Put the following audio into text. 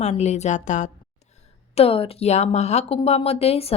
मानले जातात. तर या महाकुंभामध्ये.